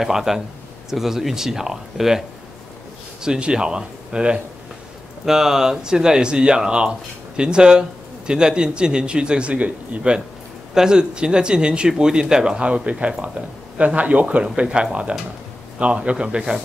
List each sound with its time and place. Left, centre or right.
0.0 s speech: centre; by 10.1 s right
10.7 s speech: centre